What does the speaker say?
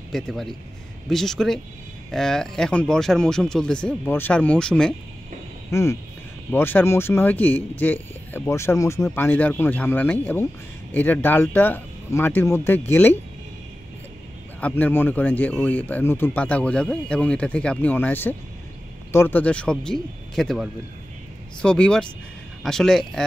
পেতে পারি। বিশেষ করে এখন বর্ষার মৌসুম চলতেছে। বর্ষার মৌসুমে হয় কি যে বর্ষার মৌসুমে পানি দেওয়ার কোনো ঝামেলা নেই এবং এটা ডালটা মাটির মধ্যে গেলেই আপনার মনে করেন যে ওই নতুন পাতা গজাবে এবং এটা থেকে আপনি অনায়াসে তরতাজা সবজি খেতে পারবেন। সো ভিউয়ার্স, আসলে।